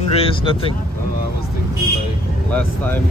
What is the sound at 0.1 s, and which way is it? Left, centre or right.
Speech, centre.